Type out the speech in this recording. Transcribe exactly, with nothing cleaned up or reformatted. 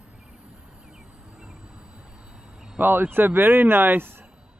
Well, it's a very nice.